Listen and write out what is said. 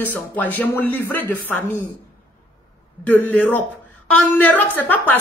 Quoi? J'ai mon livret de famille de l'Europe. En Europe, c'est pas parce